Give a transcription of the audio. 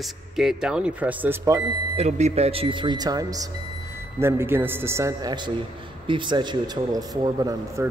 Gate down, you press this button, it'll beep at you 3 times, and then begin its descent. Actually beeps at you a total of 4, but on the third